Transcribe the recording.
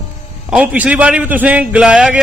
अ'ऊं पिछली बारी बी तुसें गलाया कि